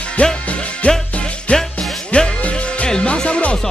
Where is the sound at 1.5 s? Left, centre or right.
Left.